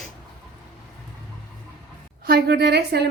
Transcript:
hi കൂട്ടുകാരെ,